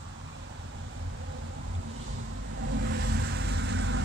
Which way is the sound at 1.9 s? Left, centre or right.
Right.